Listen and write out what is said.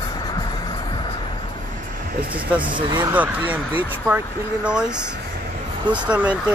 Esto está sucediendo aquí en Beach Park, Illinois, justamente.